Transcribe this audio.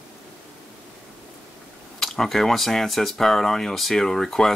Okay, once the handset's powered on, you'll see it'll request